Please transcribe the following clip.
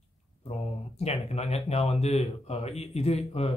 அப்புறம் எனக்கு நான் வந்து இது.